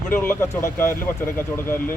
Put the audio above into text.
ഇവിടെയുള്ള കച്ചവടക്കാരിൽ, പച്ചക്കറി കച്ചവടക്കാരിൽ.